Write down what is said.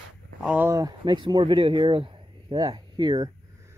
I'll make some more video here. Yeah, here.